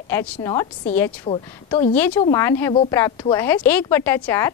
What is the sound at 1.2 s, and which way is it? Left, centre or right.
Speech, centre.